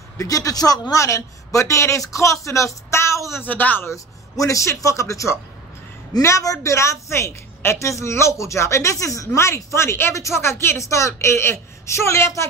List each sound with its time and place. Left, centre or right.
0.2 s a woman's voice: left
3.4 s speech: left
3.9 s a woman's voice: left